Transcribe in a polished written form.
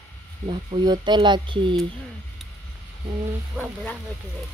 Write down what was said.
Mbah Buyute lagi.